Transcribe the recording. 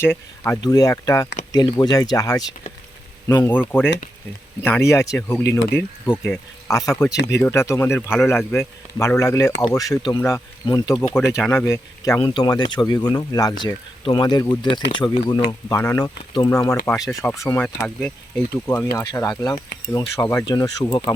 আর দূরে একটা তেল বোঝাই জাহাজ নোঙর করে দাঁড়িয়ে আছে হুগলি নদীর বুকে। আশা করছি ভিডিওটা তোমাদের ভালো লাগবে। ভালো লাগলে অবশ্যই তোমরা মন্তব্য করে জানাবে কেমন তোমাদের ছবিগুলো লাগছে। তোমাদের উদ্দেশ্যে ছবিগুলো বানানো, তোমরা আমার পাশে সব সময় থাকবে এইটুকু আমি আশা রাখলাম এবং সবার জন্য শুভকামনা।